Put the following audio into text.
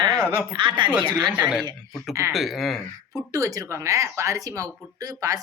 அதான் புட்டு புட்டு வச்சிருக்கேன்னு சொன்னேன். புட்டு புட்டு. புட்டு வச்சிருக்கோங்க. அரிசி மாவு புட்டு, பாசி.